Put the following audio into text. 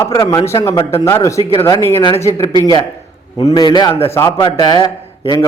சாப்பிட்ற மனுஷங்க மட்டும்தான் ருசிக்கிறதா நீங்கள் நினச்சிட்டு இருப்பீங்க. உண்மையிலே அந்த சாப்பாட்டை எங்கள்